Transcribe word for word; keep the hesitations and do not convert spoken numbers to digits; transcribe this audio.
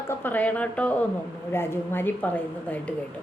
പറയണം കേട്ടോ എന്ന് രാജകുമാരി പറയുന്നതായിട്ട് കേട്ടു.